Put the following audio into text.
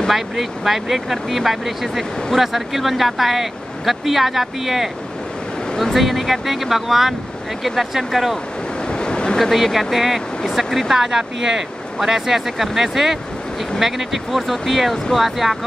Vibrate करती है, vibration से पूरा सर्किल बन जाता है, गति आ जाती है। तो उनसे ये नहीं कहते हैं कि भगवान के दर्शन करो, उनको तो ये कहते हैं कि सक्रियता आ जाती है। और ऐसे ऐसे करने से एक मैग्नेटिक फोर्स होती है, उसको ऐसे आंखों।